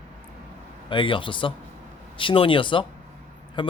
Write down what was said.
애기 없었어? 신혼이었어?